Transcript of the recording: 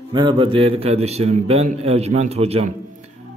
Merhaba değerli kardeşlerim, ben Ercüment Hocam.